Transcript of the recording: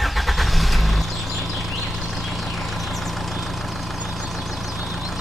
(no speech)